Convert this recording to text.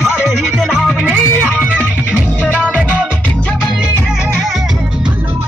سارے ہی جناب نی متراں دے گود پچھے بلیے۔